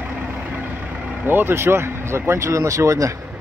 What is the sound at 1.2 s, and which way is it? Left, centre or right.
Speech, right.